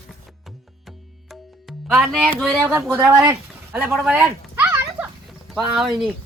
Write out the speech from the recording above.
બારને જોઈ રહ્યા વગર પોદરા બારે. અલે પડો બારે. હા, મારું છું. પણ આવે નહીં.